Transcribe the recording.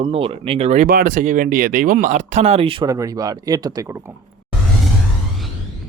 90. நீங்கள் வழிபாடு செய்ய வேண்டிய தெய்வம் அர்த்தநாரீஸ்வரர் வழிபாடு ஏற்றத்தை கொடுக்கும்.